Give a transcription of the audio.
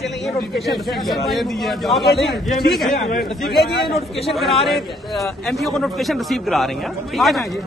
ये नोटिफिकेशन ठीक है, ये जी नोटिफिकेशन करा रहे हैं, एमपीओ को नोटिफिकेशन रिसीव करा रहे हैं, ठीक है ना।